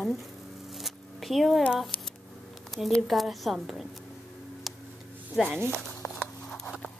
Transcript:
Peel it off, and you've got a thumbprint. Then,